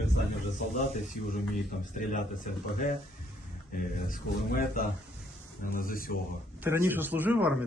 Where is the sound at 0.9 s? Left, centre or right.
Left.